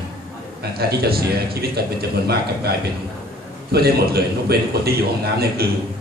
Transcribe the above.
แทนที่จะเสียชีวิตกันเป็นจำนวนมากกลับกลายเป็น ช่วยได้หมดเลยยกเว้นคนที่อยู่ห้องน้ำเนี่ยคือ